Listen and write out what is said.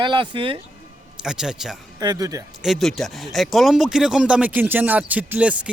এলাচি। আচ্ছা আচ্ছা, এই দুইটা। এই দুইটা। এই কলম্বো কিরকম দামে কিনছেন আর ছিটলেস?